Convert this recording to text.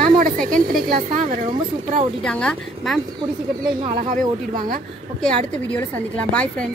மேமோட second day class தான். அவர் ரொம்ப சூப்பராக ஓட்டிட்டாங்க. மேம் கூடிய சீக்கிரத்தில் இன்னும் அழகாகவே ஓட்டிடுவாங்க. ஓகே, அடுத்த வீடியோவில் சந்திக்கலாம். Bye friends.